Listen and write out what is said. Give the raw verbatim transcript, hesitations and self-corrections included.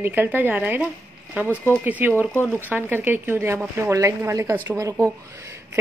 निकलता जा रहा है ना, हम उसको किसी और को नुकसान करके क्यों दें? हम अपने ऑनलाइन वाले कस्टमर को।